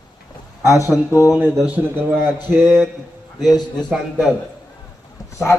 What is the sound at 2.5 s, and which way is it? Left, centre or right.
Speech, centre.